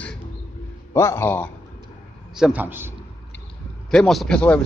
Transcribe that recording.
But sometimes they must pass away.